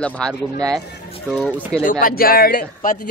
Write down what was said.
बाहर घूमने आए, तो उसके लिए मैं आज